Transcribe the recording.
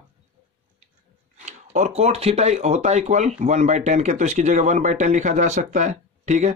और cot theta होता है इक्वल 1/10 के, तो इसकी जगह 1/10 लिखा जा सकता है, ठीक है।